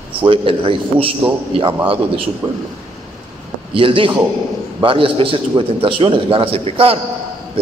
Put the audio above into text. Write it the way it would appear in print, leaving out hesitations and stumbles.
Fue el rey justo y amado de su pueblo. Y él dijo, varias veces tuve tentaciones, ganas de pecar,